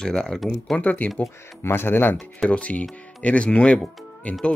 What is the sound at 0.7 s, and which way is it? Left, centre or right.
Speech, left.